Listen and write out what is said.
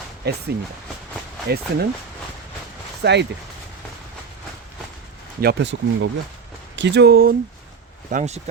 S입니다. S는 사이드, 옆에서 꼽는 거고요. 기존 방식.